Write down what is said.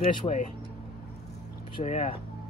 This way. So yeah.